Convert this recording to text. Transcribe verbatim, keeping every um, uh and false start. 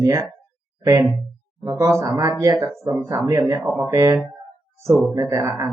นี้ยเป็น แล้วก็สามารถแยกจากสามเหลี่ยมนี้ออกมาเป็น สูตรในแต่ละอัน